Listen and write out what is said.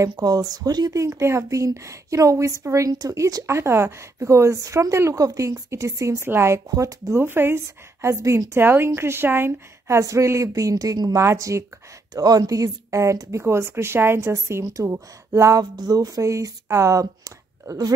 Calls. What do you think they have been, whispering to each other? Because from the look of things, it seems like what Blueface has been telling Chrisean has really been doing magic on this end, because Chrisean just seemed to love Blueface.